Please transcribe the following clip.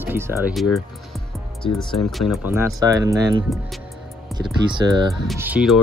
Piece out of here, do the same cleanup on that side, and then get a piece of sheet.